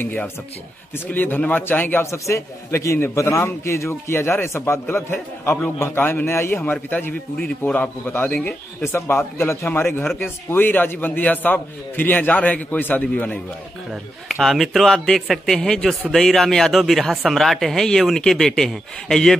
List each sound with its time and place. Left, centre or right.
0.9 s a man's voice: left
2.0 s a man's voice: left
6.6 s a man's voice: left
8.1 s a man's voice: left
14.3 s speech: centre